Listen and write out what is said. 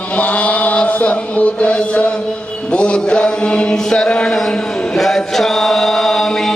सम्मासम्बुद्धस्स, बुद्धं शरणं गच्छामि.